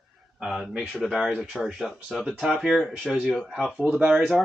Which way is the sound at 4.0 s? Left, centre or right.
Centre.